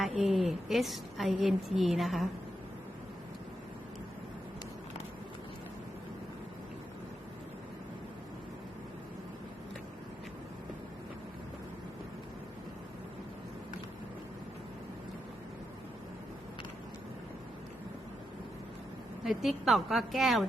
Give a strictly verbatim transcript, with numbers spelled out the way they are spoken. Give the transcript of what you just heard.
A S I N G นะคะ ใน TikTok ก็แก้ว